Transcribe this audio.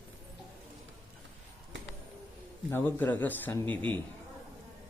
நவக்கிரக சந்நிதி.